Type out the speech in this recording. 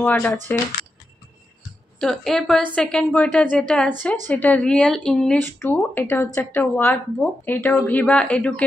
Word আছে। তো এরপরে সেকেন্ড বইটা যেটা আছে সেটা রিয়েল ইংলিশ 2, এটা হচ্ছে একটা ওয়ার্ক বুক, এটাও ভিভা।